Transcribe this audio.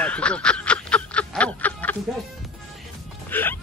Cukup. Ayo, maju guys.